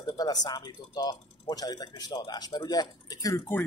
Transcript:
Beleszámított a mocsári teknős leadás, mert ugye egy.